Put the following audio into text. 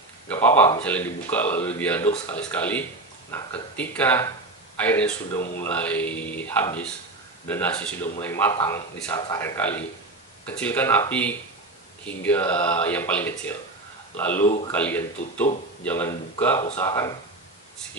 Gak apa-apa misalnya dibuka lalu diaduk sekali-sekali. Nah, ketika airnya sudah mulai habis dan nasi sudah mulai matang di saat terakhir kali, kecilkan api hingga yang paling kecil. Lalu kalian tutup, jangan buka, usahakan.